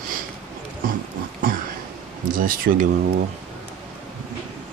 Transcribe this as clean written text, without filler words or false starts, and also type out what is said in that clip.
Застегиваем его.